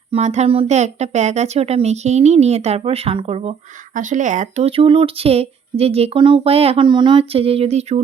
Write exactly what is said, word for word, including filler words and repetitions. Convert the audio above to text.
মাথার মধ্যে একটা প্যাক আছে, ওটা মেখেই নিই, নিয়ে তারপর স্নান করব। আসলে এত চুল উঠছে যে যে কোনো উপায়ে এখন মনে হচ্ছে যে যদি চুল।